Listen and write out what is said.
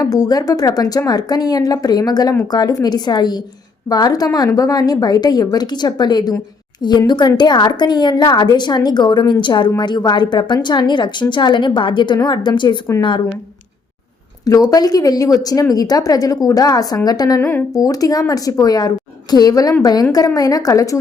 భూగర్భ ప్రపంచం అర్కనియన్ల ప్రేమగల ముఖాలు మెరిశాయి. వారు తమ అనుభవాన్ని బయట ఎవ్వరికీ చెప్పలేదు. ఎందుకంటే ఆర్కనియన్ల ఆదేశాన్ని గౌరవించారు మరియు వారి ప్రపంచాన్ని రక్షించాలనే బాధ్యతను అర్థం చేసుకున్నారు. లోపలికి వెళ్లి వచ్చిన మిగతా ప్రజలు కూడా ఆ సంఘటనను పూర్తిగా మర్చిపోయారు. కేవలం భయంకరమైన కల.